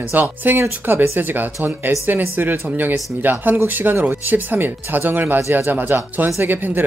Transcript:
생일 축하 메시지가 전 SNS를 점령했습니다. 한국 시간으로 13일 자정을 맞이하자마자 전 세계 팬들은